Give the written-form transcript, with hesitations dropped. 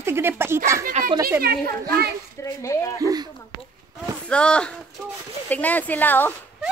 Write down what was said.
Tignan paita. Ako na sa So, tingnan sila oh.